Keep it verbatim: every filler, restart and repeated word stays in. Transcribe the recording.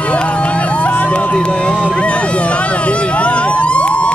Skatītāji ārga mežā pa durvīm.